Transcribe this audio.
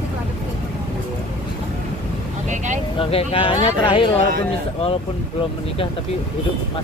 Oke guys. Oke, kayaknya terakhir walaupun belum menikah tapi hidup.